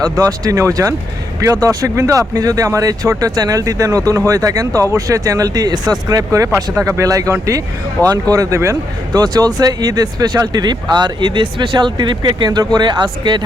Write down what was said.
10টি নৌযান। প্রিয় দর্শকবৃন্দ, আপনি যদি আমার এই ছোট্ট চ্যানেলটিতে নতুন হয়ে থাকেন তো অবশ্যই চ্যানেলটি সাবস্ক্রাইব করে পাশে থাকা বেল আইকনটি অন করে দেবেন। তো চলছে ঈদ স্পেশাল ট্রিপ, আর ঈদ স্পেশাল ট্রিপকে কেন্দ্র করে আজকে।